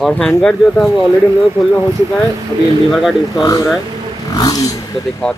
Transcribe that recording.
और hand guard जो था वो ऑलरेडी हम लोग को खोलना हो चुका है, अभी liver guard install हो रहा है, तो दिखा।